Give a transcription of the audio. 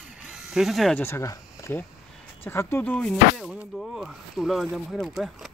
되게 천천히 가죠, 차가. 이렇게. 자, 각도도 있는데 어느 정도 각도 올라가는지 한번 확인해 볼까요?